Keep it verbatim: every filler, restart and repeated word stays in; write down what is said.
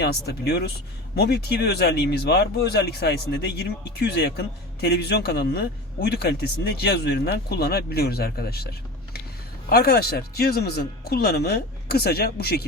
Yansıtabiliyoruz. Mobil T V özelliğimiz var. Bu özellik sayesinde de yirmi iki yüze yakın televizyon kanalını uydu kalitesinde cihaz üzerinden kullanabiliyoruz arkadaşlar. Arkadaşlar, cihazımızın kullanımı kısaca bu şekilde.